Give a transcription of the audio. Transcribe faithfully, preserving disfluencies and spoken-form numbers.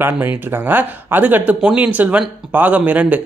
Plan பண்ணிட்டு இருக்காங்க. அதுக்கடுத்து பொன்னியின் செல்வன் பாகம் இரண்டு.